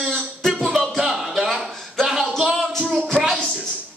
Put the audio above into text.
People of God that have gone through crisis.